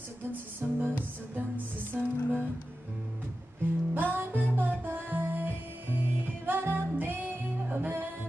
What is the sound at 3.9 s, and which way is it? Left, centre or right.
Music, right.